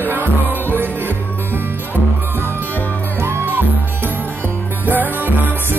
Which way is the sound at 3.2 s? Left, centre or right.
Right.